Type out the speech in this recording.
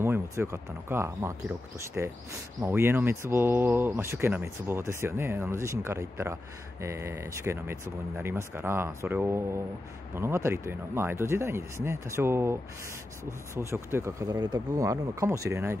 思いも強かったのか、記録として、お家の滅亡、主家の滅亡ですよね。自身から言ったら、主家の滅亡になりますから、それを物語というのは、江戸時代にですね、多少装飾というか飾られた部分はあるのかもしれない。